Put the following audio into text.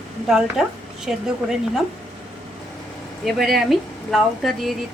ডালটা সেদ্ধ করে নিলাম। এবারে আমি লাউটা দিয়ে দিচ্ছি।